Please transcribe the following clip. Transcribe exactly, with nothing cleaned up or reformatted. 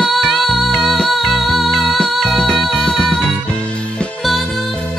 Manong.